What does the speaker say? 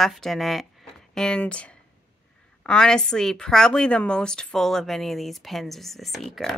Left in it. And honestly, probably the most full of any of these pens is this Eco.